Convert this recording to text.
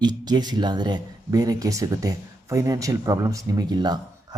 ಈ ಕೇಸ್ ಇಲ್ಲ ಅಂದರೆ ಬೇರೆ ಕೇಸ್ ಸಿಗುತ್ತೆ, ಫೈನಾನ್ಷಿಯಲ್ ಪ್ರಾಬ್ಲಮ್ಸ್ ನಿಮಗಿಲ್ಲ.